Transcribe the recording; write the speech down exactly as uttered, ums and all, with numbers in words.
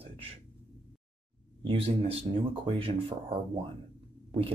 Using this new equation for R one, we can